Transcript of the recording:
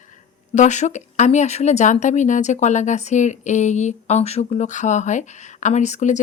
দর্শক, আমি আসলে জানতামই না যে কলা গাছের এই অংশগুলো খাওয়া হয়। আমার স্কুলে।